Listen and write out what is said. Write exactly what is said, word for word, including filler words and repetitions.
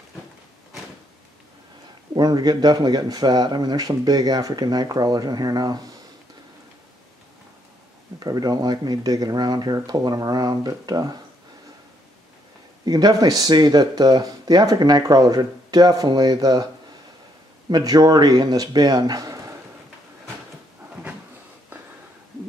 Worms are get, definitely getting fat. I mean, there's some big African night crawlers in here now. They probably don't like me digging around here, pulling them around, but uh, you can definitely see that uh, the African night crawlers are definitely the majority in this bin.